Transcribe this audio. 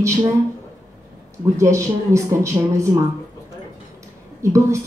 Вечная, гудящая, нескончаемая зима. И был.